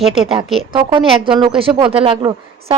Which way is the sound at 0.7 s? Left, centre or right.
Centre.